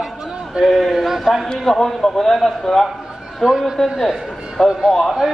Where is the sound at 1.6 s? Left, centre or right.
Centre.